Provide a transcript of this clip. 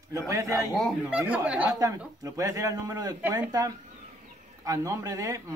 Lo puede hacer ahí. No, hijo, allá está. Lo puede hacer al número de cuenta a nombre de.